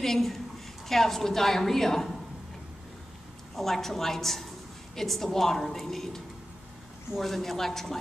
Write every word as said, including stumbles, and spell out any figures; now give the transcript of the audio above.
Calves with diarrhea electrolytes, it's the water they need more than the electrolytes.